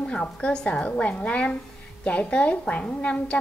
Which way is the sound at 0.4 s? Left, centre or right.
Left.